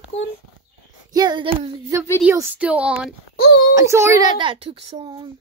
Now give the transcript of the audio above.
Yeah, the video's still on. Ooh, I'm sorry that that took so long.